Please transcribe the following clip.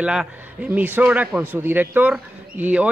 La emisora con su director y hoy.